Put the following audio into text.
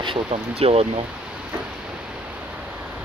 Что там, дела одного.